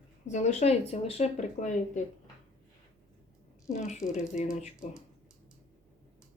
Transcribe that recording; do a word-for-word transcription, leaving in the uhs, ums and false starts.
Залишається лише приклеїти нашу резиночку.